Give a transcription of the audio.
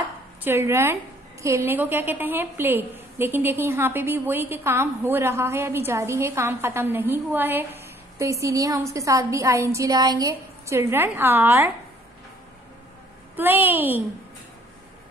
Children खेलने को क्या कहते हैं? प्ले। लेकिन देखिए यहाँ पे भी वही कि काम हो रहा है, अभी जारी है, काम खत्म नहीं हुआ है, तो इसीलिए हम उसके साथ भी ING लगाएंगे। Children are playing.